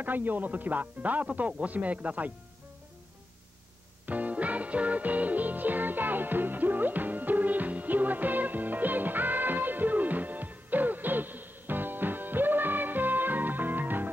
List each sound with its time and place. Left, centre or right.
0.0 s speech: right
4.0 s music: right